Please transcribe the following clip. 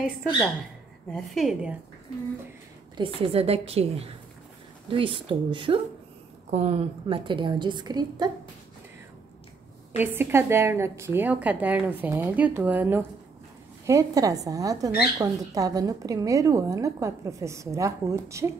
Estudar, né, filha? Precisa daqui do estojo com material de escrita. Esse caderno aqui é o caderno velho do ano retrasado, né? Quando estava no primeiro ano com a professora Ruth.